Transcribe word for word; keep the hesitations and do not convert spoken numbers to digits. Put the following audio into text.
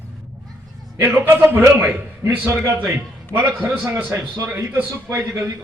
हे लोकांचा भ्रम आहे, मी स्वर्गात जाईल. मला खरं सांगा साहेब, स्वर्ग इथं सुख पाहिजे का?